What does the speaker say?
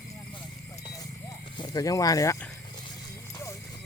ก็ยังว่าเนี่ย